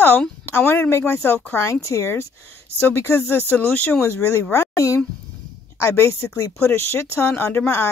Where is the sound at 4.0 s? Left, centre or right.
Left.